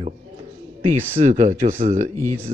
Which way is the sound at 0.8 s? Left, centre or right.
Right.